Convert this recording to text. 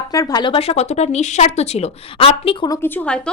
আপনার ভালোবাসা কতটা নিঃস্বার্থ ছিল। আপনি কোনো কিছু হয়তো।